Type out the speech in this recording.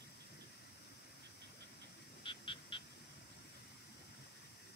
(no speech)